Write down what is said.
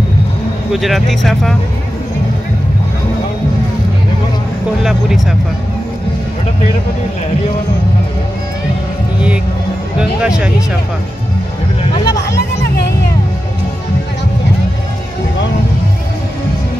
गुजराती साफा, कोल्हापुरी साफा, ये गंगा शाही साफा। मतलब अलग अलग है ये।